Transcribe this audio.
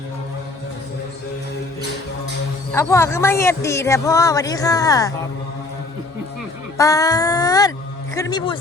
เอาพ่อคือมาเฮ็ดดีแท้พ่อสวัสดีค่ะ ปาดขึ้นมีผู้